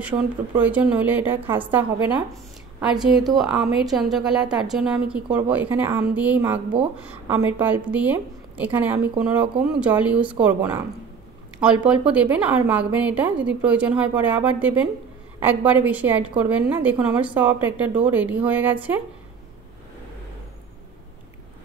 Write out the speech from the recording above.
ভীষণ প্রয়োজন, নইলে এটা খাস্তা হবে না। আর যেহেতু আমের চন্দ্রকলা, তার জন্য আমি কি করব, এখানে আম দিয়েই মাখবো, আমের পাল্প দিয়ে। এখানে আমি কোনো রকম জল ইউজ করব না, অল্প অল্প দেবেন আর মাখবেন। এটা যদি প্রয়োজন হয় পরে আবার দেবেন, একবারে বেশি অ্যাড করবেন না। দেখুন আমার সফট একটা do ready হয়ে গেছে।